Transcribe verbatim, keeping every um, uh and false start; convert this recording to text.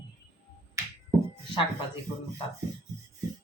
শাক ভাজি করবো তারপর।